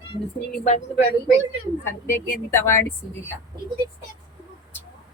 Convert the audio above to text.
Full ಬಂದು ಬರ್ಬೇಕು. ಸದ್ಯಕ್ಕೆ ಎಂತ ಮಾಡಿಸುದಿಲ್ಲ.